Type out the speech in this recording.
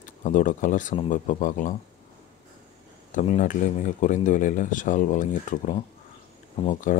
அதோட கலர்ஸை நம்ம இப்போ பார்க்கலாம். தமிழ்நாட்டிலே மிக குறைந்த விலையில் ஷால் வழங்கிட்டுருக்குறோம். நம்ம கடை.